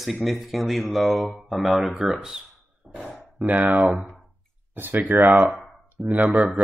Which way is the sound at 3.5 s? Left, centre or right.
Right.